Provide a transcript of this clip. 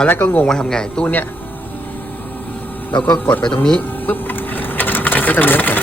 อนแรกก็งงว่าทำไงตู้เนี้ย เราก็กดไปตรงนี้ปุ๊บ มันก็จะมีน้ำแข็ง